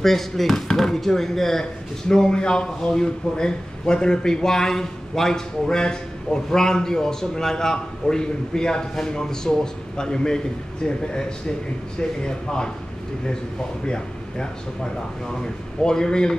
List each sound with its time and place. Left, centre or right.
0.0 s speech: centre
13.8 s speech: left